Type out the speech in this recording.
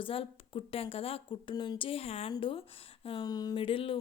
భుజాలు కుట్టాం కదా, ఆ కుట్టు నుంచి హ్యాండ్ మిడిల్.